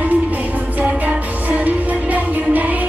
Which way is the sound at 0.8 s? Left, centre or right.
Right.